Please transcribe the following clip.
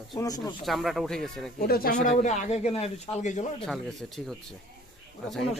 কোনো সমস্যা নেই। চামড়াটা উঠে গেছে নাকি? ওটা চামড়া ওটা আগে কেনা একটু ছাল গেছিল, ছাল গেছে, ঠিক হচ্ছে। আচ্ছা।